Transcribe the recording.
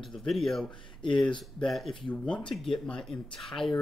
Into the video is that if you want to get my entire